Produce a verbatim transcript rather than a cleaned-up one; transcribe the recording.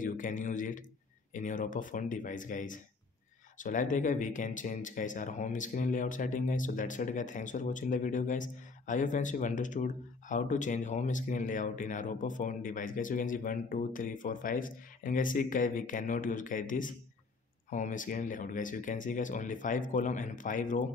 You can use it in your Oppo phone device guys. So like that guys, we can change guys our home screen layout setting guys. So that's it guys, thanks for watching the video guys. I hope friends you understood how to change home screen layout in our Oppo phone device guys. You can see one two three four five, and guys see guys, we cannot use guys this home screen layout guys. You can see guys only five column and five row.